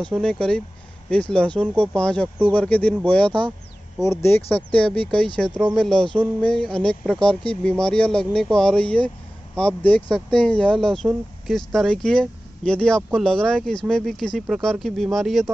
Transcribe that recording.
लहसुन है। करीब इस लहसुन को 5 अक्टूबर के दिन बोया था और देख सकते हैं अभी कई क्षेत्रों में लहसुन में अनेक प्रकार की बीमारियां लगने को आ रही है। आप देख सकते हैं यह लहसुन किस तरह की है। यदि आपको लग रहा है कि इसमें भी किसी प्रकार की बीमारी है तो।